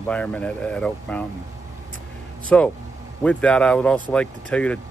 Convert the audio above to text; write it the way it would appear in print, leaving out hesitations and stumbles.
Environment at Oak Mountain. So with that, I would also like to tell you to